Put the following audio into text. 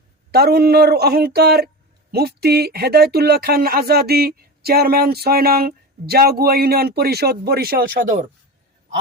তারুণ্যর অহংকার মুফতি হেদায়েতুল্লাহ খান আজাদি, চেয়ারম্যান ৬ নং জাগুয়া ইউনিয়ন পরিষদ, বরিশাল সদর।